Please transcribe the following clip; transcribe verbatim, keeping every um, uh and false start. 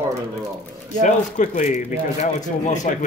Hard overall, though. Yeah. Sells quickly because Alex will most likely.